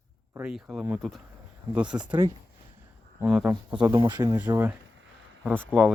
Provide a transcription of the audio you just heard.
Приїхали ми тут до сестри. Вона там позаду машини живе. Розклали.